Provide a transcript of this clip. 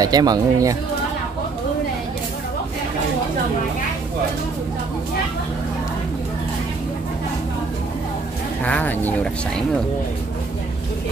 Trái mận luôn nha. Khá là nhiều đặc sản luôn.